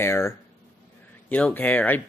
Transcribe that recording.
You don't care. I